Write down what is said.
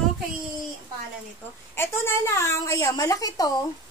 Okay, pangalan nito. Ito na lang. Ayan, malaki to.